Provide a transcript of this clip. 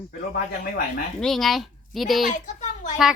เป็นรถบัสยังไม่ไหวไหม นี่ไง ดีเดย์ ก็ต้องไหว ถ้า